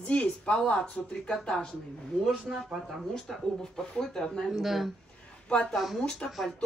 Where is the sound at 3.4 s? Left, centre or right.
Centre.